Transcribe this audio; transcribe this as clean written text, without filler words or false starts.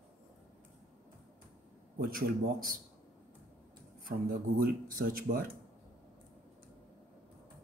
VirtualBox from the Google search bar.